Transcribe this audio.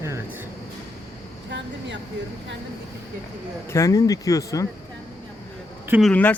Evet. Kendim yapıyorum, kendim dikip getiriyorum. Kendin dikiyorsun. Evet, kendim yapıyorum. Tüm ürünler.